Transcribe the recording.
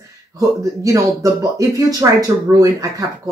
You know, if you try to ruin a Capricorn.